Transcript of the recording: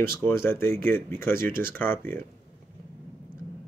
Scores that they get because you're just copying.